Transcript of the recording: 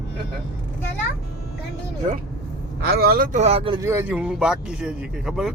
ચલો, કન્ટિન્યુ. જો, હારું હાલો તો આગળ જો, હજી હું બાકી છે, હજી કઈ ખબર.